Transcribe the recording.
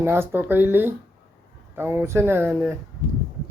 નાસ્તો કરી લઈ તો હું છે ને અને.